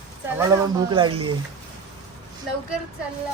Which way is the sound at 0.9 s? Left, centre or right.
Centre.